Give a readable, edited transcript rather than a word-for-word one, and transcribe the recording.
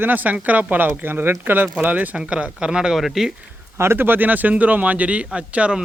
பார்த்தீங்கன்னா சங்கரா பலா, ஓகே, அந்த ரெட் கலர் பலாலே சங்கரா கர்நாடகா வெரைட்டி. அடுத்து பார்த்தீங்கன்னா செந்தூரம் மாஞ்செடி, அச்சாரம்.